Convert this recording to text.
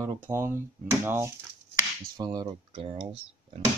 Little Pony? No. It's for little girls.